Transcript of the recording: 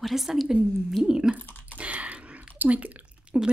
What does that even mean? Like,